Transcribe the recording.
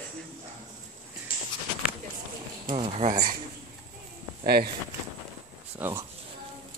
Alright. Hey. So.